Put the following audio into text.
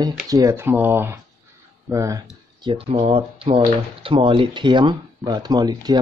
ជាថ្មបាទជាថ្មលីធៀមបាទថ្មលីធៀម។